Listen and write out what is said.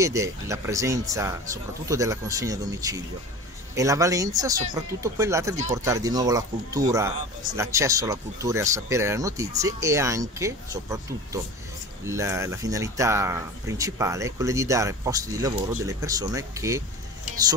Vede la presenza soprattutto della consegna a domicilio e la valenza soprattutto quell'altra di portare di nuovo la cultura, l'accesso alla cultura e al sapere e alle notizie, e anche, soprattutto, la finalità principale è quella di dare posti di lavoro delle persone che sono.